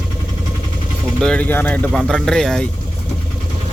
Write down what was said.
Food കഴിക്കാനായിട്ട് 12:30 ആയി.